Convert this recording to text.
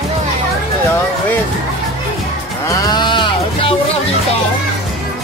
Ya wis. Nah, iki ora kita.